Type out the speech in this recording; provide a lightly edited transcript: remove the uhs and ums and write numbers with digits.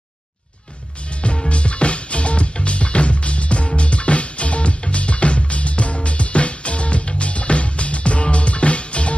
(no speech)